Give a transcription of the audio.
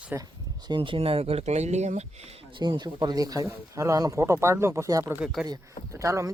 છે scene scene ઘડીક લઈ લઈએ અમે. સીન સુપર દેખાય. હાલો, આનો ફોટો પાડી દો, પછી આપણે કંઈક કરીએ. તો ચાલો.